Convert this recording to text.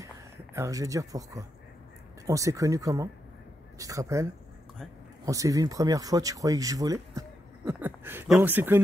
Alors, je vais dire pourquoi. On s'est connus comment? Tu te rappelles? Ouais. On s'est vu une première fois, tu croyais que je volais? Et on s'est connus.